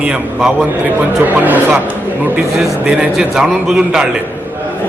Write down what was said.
नियम 52, 53, 54 नुसार नोटिसेस देण्याचे जाणून बुजून टाळले.